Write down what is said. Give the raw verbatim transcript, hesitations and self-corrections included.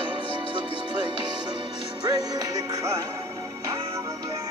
Took his place and bravely cried.